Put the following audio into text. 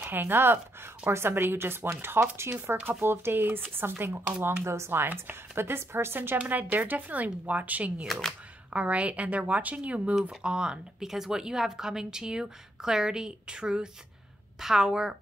Hang up, or somebody who just won't talk to you for a couple of days, something along those lines. But this person, Gemini, they're definitely watching you, all right? And they're watching you move on, because what you have coming to you, clarity, truth, power,